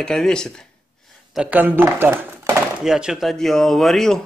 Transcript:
Весит. Так, кондуктор. Я что-то делал, варил.